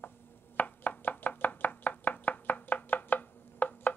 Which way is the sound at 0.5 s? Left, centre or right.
Left.